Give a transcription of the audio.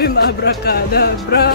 Bim abracadabra.